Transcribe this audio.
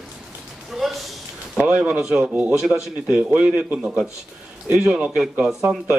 ただいまの勝負、押し出しにておいで君の勝ち。以上の結果、3対